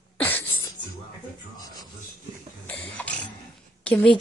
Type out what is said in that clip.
Throughout the trial, the state has the upper hand. Give me.